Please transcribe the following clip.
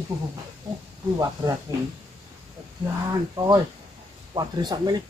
Kuwi wader kuwi. Edan, coy. Wader sakmene.